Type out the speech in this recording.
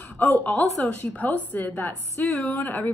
Oh, also she posted that soon,